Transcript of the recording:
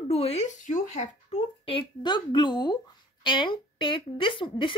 Do is you have to take the glue and take this. This